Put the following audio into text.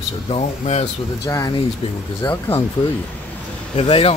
So don't mess with the Chinese people, because they'll kung fu you. If they don't.